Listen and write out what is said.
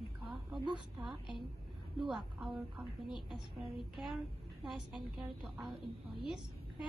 Arabica, Robusta, and Luwak. Our company is very care, nice and care to all employees.